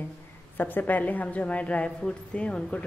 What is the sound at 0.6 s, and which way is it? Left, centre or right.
A woman's voice, left.